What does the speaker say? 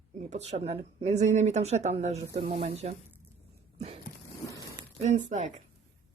Niepotrzebne. Między innymi tam szetan leży w tym momencie. Więc tak.